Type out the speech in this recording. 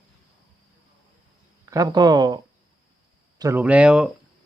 ครับก็ สรุปแล้ว